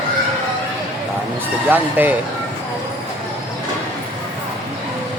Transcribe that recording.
Daming estudyante.